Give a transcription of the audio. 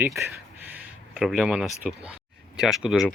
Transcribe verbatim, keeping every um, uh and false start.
Рік. Проблема наступна. Тяжко дуже.